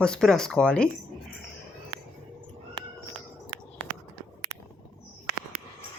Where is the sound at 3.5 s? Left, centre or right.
Right.